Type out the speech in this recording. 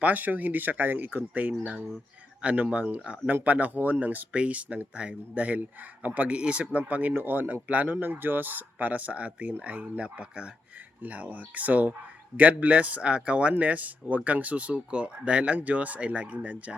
Espasyo, hindi siya kayang i-contain ng anumang ng panahon, ng space, ng time. Dahil ang pag-iisip ng Panginoon, ang plano ng Diyos para sa atin ay napakalawak. So, God bless, Ka-Oneness, huwag kang susuko dahil ang Diyos ay laging nandyan.